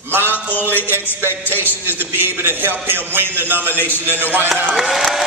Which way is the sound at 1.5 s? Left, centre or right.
Right.